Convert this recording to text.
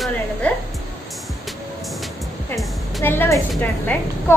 പറയണത്. നല്ല ബെഡ്ഷീറ്റാണല്ലേ.